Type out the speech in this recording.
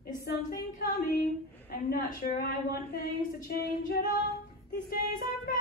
Is something coming? I'm not sure I want things to change at all. These days are.